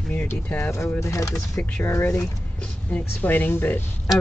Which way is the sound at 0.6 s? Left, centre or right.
Left.